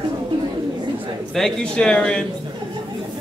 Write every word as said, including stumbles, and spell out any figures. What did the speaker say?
Thank you, Sharon.